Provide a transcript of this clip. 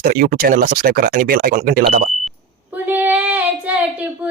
तर यूट्यूब चॅनलला सबस्क्राईब करा आणि बेल आयकॉन घंटेला दाबा. पुनवेच टिपू.